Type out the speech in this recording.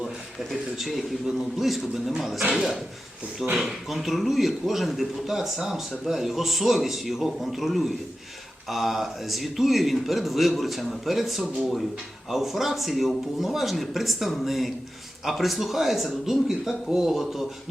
Таких речей, які би, ну, близько би не мали стояти. Тобто контролює кожен депутат сам себе, його совість його контролює. А звітує він перед виборцями, перед собою, а у фракції є уповноважений представник, а прислухається до думки такого-то.